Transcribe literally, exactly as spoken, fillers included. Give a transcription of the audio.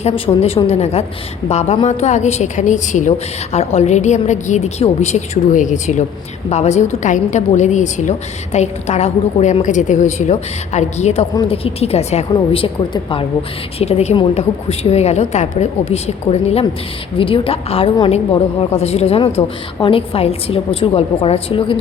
সন্ধে সন্ধে নাগাদ। বাবা মা তো আগে সেখানেই ছিল, আর অলরেডি আমরা গিয়ে দেখি অভিষেক শুরু হয়ে গেছিলো। বাবা যেহেতু টাইমটা বলে দিয়েছিল, তাই একটু তাড়াহুড়ো করে আমাকে যেতে হয়েছিল। আর গিয়ে তখন দেখি ঠিক আছে, এখন অভিষেক করতে পারবো, সেটা দেখে মনটা খুব খুশি হয়ে গেল। তারপরে অভিষেক করে নিলাম। ভিডিওটা আরও অনেক বড় হওয়ার কথা ছিল জানো তো, অনেক ফাইল ছিল, প্রচুর গল্প করার ছিল, কিন্তু।